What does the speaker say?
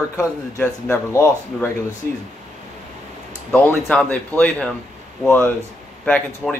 Kirk Cousins, the Jets have never lost in the regular season. The only time they played him was back in 20.